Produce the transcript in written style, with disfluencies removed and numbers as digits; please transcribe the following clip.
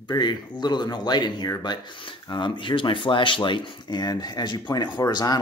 Very little to no light in here, but here's my flashlight, and as you point it horizontally,